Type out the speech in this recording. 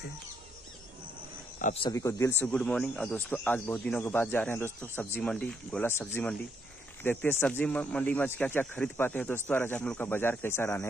आप सभी को दिल से गुड मॉर्निंग। और दोस्तों आज बहुत दिनों के बाद जा रहे हैं दोस्तों सब्जी मंडी, गोला सब्जी मंडी। देखते हैं सब्जी मंडी में आज क्या क्या खरीद पाते हैं दोस्तों, और आज हम लोग का बाजार कैसा रहने।